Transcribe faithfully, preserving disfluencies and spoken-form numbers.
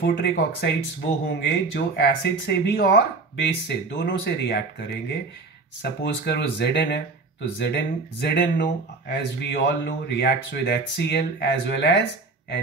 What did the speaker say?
Amphoteric oxides वो होंगे जो एसिड से भी और बेस से दोनों से रिएक्ट करेंगे। सपोज करो Zn है तो Zn, Z N O as we all know reacts with H C L as well as.